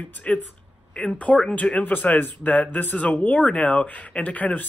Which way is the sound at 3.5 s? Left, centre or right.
Left.